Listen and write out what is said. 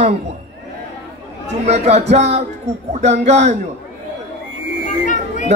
Tumekataa kukudanganywa.